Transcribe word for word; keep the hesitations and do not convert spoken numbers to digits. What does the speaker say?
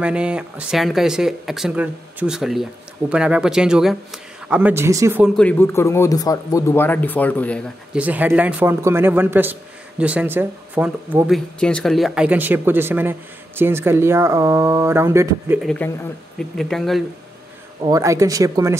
मैंने सैंड का ऐसे action colour choose कर लिया, ऊपर यहाँ पे आपका चेंज हो गया। अब मैं जैसे ही फ़ोन को रिबूट करूँगा वो वो दोबारा डिफ़ॉल्ट हो जाएगा। जैसे हेडलाइन फ़ॉन्ट को मैंने वन प्लस जो सेंस है फ़ॉन्ट वो भी चेंज कर लिया, आइकन शेप को जैसे मैंने चेंज कर लिया राउंडेड रेक्टेंगल, और आइकन शेप को मैंने।